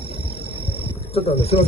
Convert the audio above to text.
ちょっとすいません。